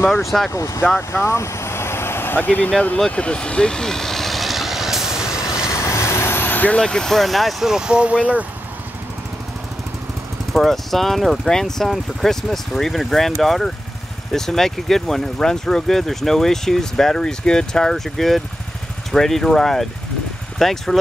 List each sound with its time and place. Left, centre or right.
0.5 s speech: left
1.2 s vehicle: left; by 5.7 s centre
5.8 s vehicle: left
6.8 s speech: centre
7.7 s speech: centre
10.5 s speech: centre